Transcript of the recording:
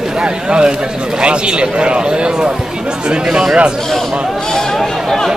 Ahí sí le Tienen que le pegar, hermano.